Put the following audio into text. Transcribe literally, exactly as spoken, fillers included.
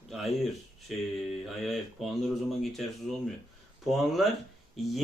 Hayır. Şey, hayır hayır. Puanlar o zaman geçersiz olmuyor. Puanlar.